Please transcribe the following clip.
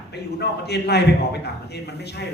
ไปอยู่นอกประเทศไล่ไปออกไปต่างประเทศมันไม่ใช่